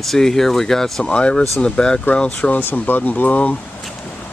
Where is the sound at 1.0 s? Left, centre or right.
Centre.